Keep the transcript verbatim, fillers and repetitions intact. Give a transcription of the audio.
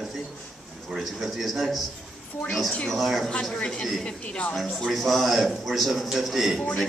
Fifty. And forty-two fifty is next. Forty-two hundred and fifty dollars. And forty-five, forty-seven fifty.